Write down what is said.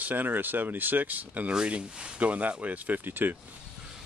Center is 76, and the reading going that way is 52.